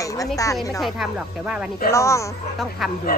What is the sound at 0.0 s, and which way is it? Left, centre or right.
Speech, centre.